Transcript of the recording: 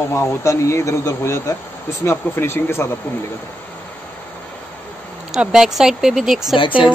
वहाँ होता नहीं है, इधर उधर हो जाता है। तो इसमें आपको फिनिशिंग के साथ आपको मिलेगा। आप बैक साइड पे भी देख सकते हो।